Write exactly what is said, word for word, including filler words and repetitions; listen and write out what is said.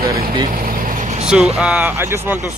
Very big. So uh, I just want to.